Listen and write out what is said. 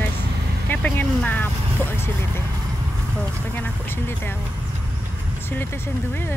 Guys, kayak pengen nabok silite. Oh, pengen nabok silite aku. Silite sing duwe.